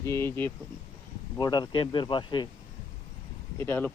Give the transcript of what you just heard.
এই যে বর্ডার ক্যাম্পের পাশে এটা হলো।